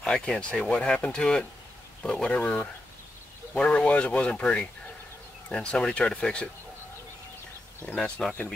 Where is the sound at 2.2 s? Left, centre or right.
Left.